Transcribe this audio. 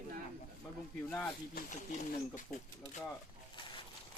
บำรุงผิวหน้า PP Skin 1กระปุก แล้วก็